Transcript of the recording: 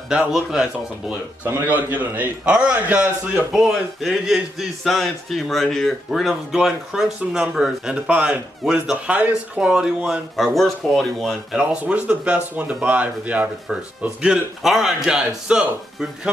That looked like I saw some blue. So I'm gonna go ahead and give it an 8. All right, guys, so your boys, the ADHD science team right here. We're gonna go ahead and crunch some numbers and define what is the highest quality one, our worst quality one, and also what is the best one to buy for the average person. Let's get it. All right, guys, so we've come